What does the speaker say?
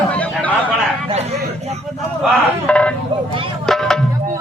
மாப்பிள. வா.